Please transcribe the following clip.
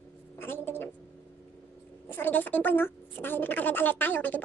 Para yung dumi ng... Sorry guys sa pimple, no? So dahil naka-red alert tayo, may pimple.